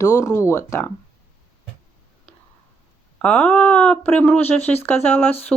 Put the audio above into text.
до рота. А, примружившись, сказала.